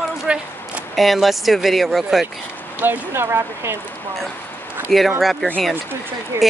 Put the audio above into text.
And let's do a video real quick. Do not wrap your hands with mine. Yeah, don't wrap your hand.